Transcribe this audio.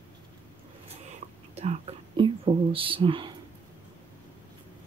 Так, и волосы.